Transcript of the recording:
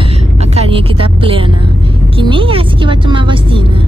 A carinha que tá plena, que nem acha que vai tomar vacina.